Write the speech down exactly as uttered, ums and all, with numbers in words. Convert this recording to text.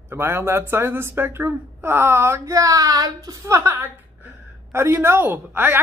Am I on that side of the spectrum? Oh, God, fuck. How do you know? I,